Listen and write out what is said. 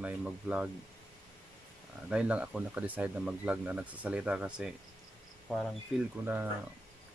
Mag-vlog. Ngayon lang ako naka-decide na mag-vlog na nagsasalita kasi parang feel ko na.